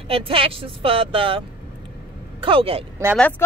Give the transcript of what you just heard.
And taxes for the Colgate. Now let's go.